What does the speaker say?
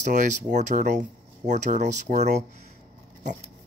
Blastoise, Wartortle, Wartortle, Squirtle. Oh.